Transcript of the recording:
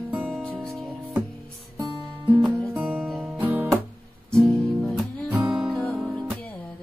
Too scared to face it, you're better than that. Take my hand, we'll go together.